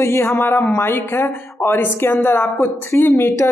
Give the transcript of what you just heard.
ये हमारा माइक है और इसके अंदर आपको 3 मीटर।